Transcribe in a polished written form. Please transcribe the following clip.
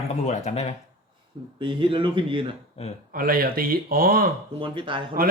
ตำรวจอะจำได้ไหม ตีฮิตแล้วลุกขึ้นยืนอ่ะ เออ อะไรอะตีอ๋อ ลุงบอลพี่ตายเขา